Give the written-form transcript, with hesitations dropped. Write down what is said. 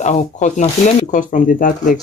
I'll cut now. So let me cut from the dart leg.